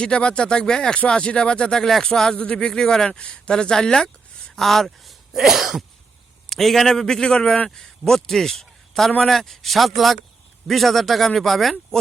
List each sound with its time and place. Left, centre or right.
0.0 s speech: centre
6.5 s a man's voice: centre